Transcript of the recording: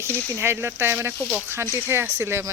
এইখিনি পিন্ধাই দিলত তাই মানে খুব অশান্তিতহে আছিলে।